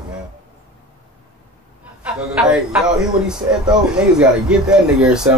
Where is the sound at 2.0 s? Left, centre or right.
Centre.